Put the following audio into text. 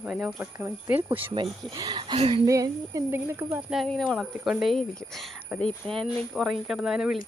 അവനെ ഉറക്കണം ഇത്തിരി കുശുമ്പ എനിക്ക്. അതുകൊണ്ട് ഞാൻ എന്തെങ്കിലുമൊക്കെ പറഞ്ഞാൽ ഇങ്ങനെ ഉണർത്തിക്കൊണ്ടേയിരിക്കും. അപ്പോൾ ഇപ്പം ഞാൻ ഉറങ്ങിക്കിടന്നവനെ വിളിച്ച്.